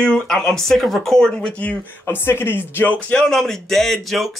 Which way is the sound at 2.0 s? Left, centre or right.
Left.